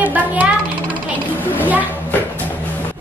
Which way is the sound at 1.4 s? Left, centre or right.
Left.